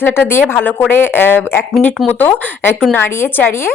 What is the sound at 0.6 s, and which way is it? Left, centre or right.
A woman's voice, left.